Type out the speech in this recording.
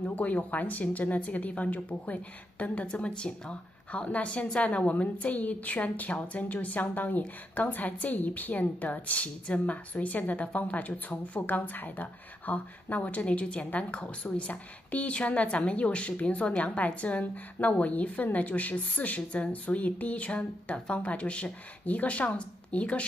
如果有环形针呢，这个地方就不会蹬得这么紧了。好，那现在呢，我们这一圈挑针就相当于刚才这一片的起针嘛，所以现在的方法就重复刚才的。好，那我这里就简单口述一下。第一圈呢，咱们又是比如说200针，那我一份呢就是40针，所以第一圈的方法就是一个上一个。